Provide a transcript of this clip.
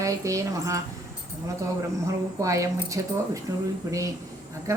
తే నమః. మూలతో బ్రహ్మరూపాయ మధ్యతో విష్ణురూపిణి. అగ్ర.